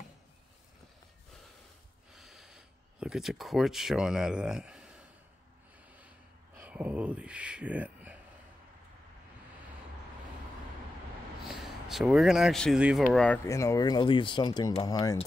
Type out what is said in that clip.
Look at the quartz showing out of that. Holy shit. So we're going to actually leave a rock, you know, we're going to leave something behind.